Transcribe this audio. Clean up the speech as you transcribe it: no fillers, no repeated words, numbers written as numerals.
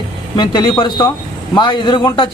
మేము తెలియపరుస్తాం. మా ఎదురుగుంట.